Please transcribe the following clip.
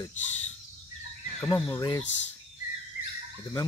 Commemorates the